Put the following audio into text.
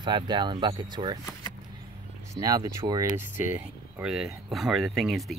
5-gallon bucket's worth. So now the chore is to, or the thing is to